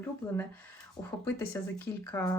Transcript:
Улюблене ухопитися за кілька.